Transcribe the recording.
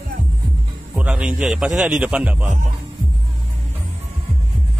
Kurang rinci ya. Pasti saya di depan enggak apa-apa.